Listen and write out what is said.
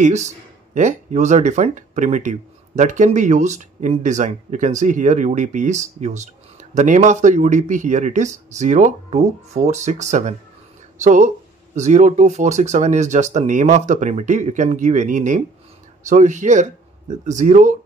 Gives a user defined primitive that can be used in design. You can see here UDP is used. The name of the UDP here, it is 02467. So 02467 is just the name of the primitive. You can give any name. So here 0.